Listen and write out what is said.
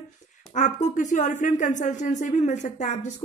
आपको किसी Oriflame consultant से भी मिल सकता है। आप जिसको।